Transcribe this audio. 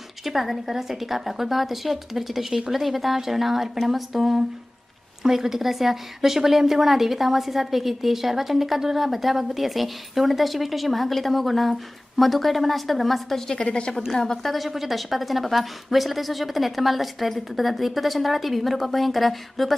श्री प्राधानिक रहस्य टीका प्राकृत भावात श्री अच्युत विरचित श्री कुलदेवता चरणा अर्पणमस्तु. वैकृतिक रहस्य ऋषिबुलेयं त्रिगुणा देवी तामासी सात्विकी ते शर्वचंडिका दुर्गा भद्रा भगवती असे योगणदशी विष्णुशी महाकलितमो गुणा मधुकैटमनाशत ब्रह्मासतजे करी दश भक्ता दश पूजा दशपादचन बाबा वैशलते सुशोभित नेत्रमाला दश दीप्तदशंद्राळती भीमरूप भयंकर रूप.